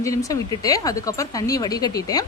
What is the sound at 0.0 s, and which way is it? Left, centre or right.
Speech, centre.